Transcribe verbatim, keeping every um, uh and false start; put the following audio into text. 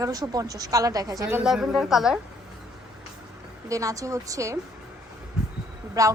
এগারোশো পঞ্চাশ। কালার দেখা যায়, এটা ল্যাভেন্ডার কালার, দেন আছে হচ্ছে ব্রাউন।